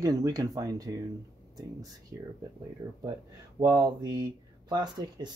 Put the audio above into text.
Again, we can fine tune things here a bit later, but while the plastic is